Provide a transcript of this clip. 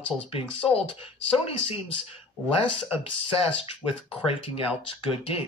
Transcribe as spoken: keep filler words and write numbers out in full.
Being sold, Sony seems less obsessed with cranking out good games.